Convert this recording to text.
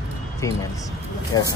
Females. Yes.